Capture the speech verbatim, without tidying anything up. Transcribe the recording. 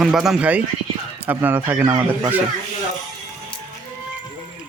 এখন বাদাম খাই, আপনারা থাকেন আমাদের পাশে।